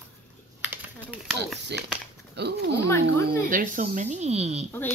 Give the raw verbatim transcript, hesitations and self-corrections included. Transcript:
I don't, oh. Let's see. Ooh, Oh my goodness. There's so many. Okay.